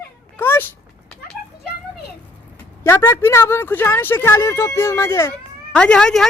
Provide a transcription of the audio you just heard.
Koş. Yaprak kucağıma bin. Yaprak bin ablanın kucağına, şekerleri toplayalım hadi. Hadi hadi hadi.